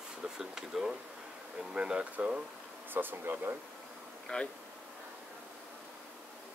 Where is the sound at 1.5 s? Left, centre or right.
Right.